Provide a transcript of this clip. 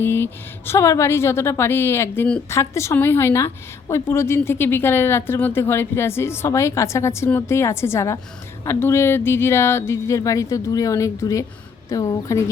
সবার বাড়ি যতটা পারি একদিন থাকতে সময় হয় না, ওই পুরো দিন থেকে বিকালের রাত্রের মধ্যে ঘরে ফিরে আসি। সবাই কাছাকাছির মধ্যেই আছে যারা, আর দূরে দিদিদের বাড়ি তো দূরে, অনেক দূরে, তো ওখানে।